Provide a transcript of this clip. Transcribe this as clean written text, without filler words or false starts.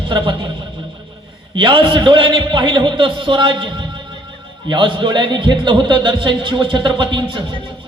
छत्रपती. याच डोळ्याने पाहिलं होतं स्वराज्य, याच डोळ्याने घेतलं होतं दर्शन शिवछत्रपतींचं.